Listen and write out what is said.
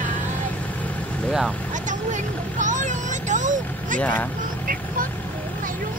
Biết không? Ở trong phim cũng có luôn đó chú. Vậy hả? Cắt mất này luôn.